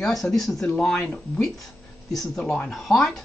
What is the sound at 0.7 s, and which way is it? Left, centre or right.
Speech, centre.